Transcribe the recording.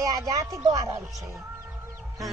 आ जाती द्वारन से।